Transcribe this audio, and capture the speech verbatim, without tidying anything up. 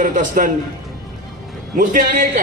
करत असताना मुद्दे अनेक.